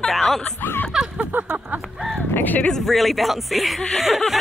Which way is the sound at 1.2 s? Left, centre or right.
Right.